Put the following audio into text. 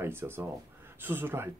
있어서 수술을 할